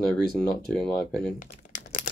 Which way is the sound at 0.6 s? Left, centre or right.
Centre.